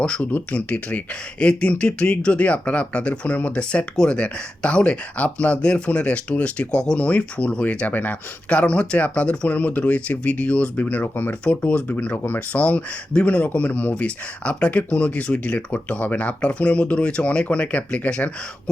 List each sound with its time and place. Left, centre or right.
0.0 s speech: left